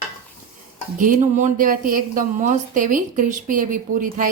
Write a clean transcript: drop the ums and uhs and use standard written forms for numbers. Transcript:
ઘીનું મોણ દેવાથી એકદમ મસ્ત એવી ક્રિસ્પી એવી પૂરી થાય.